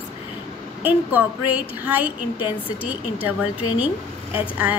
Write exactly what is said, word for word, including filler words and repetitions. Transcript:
Incorporate high intensity interval training H I.